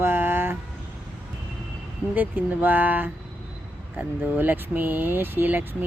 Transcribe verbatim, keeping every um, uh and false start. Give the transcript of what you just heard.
ಹಿಂದೆ ತಿನ್ನುವ ಕಂದು ಲಕ್ಷ್ಮೀ ಶ್ರೀಲಕ್ಷ್ಮೀ.